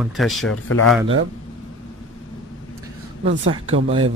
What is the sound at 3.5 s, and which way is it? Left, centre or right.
Speech, centre.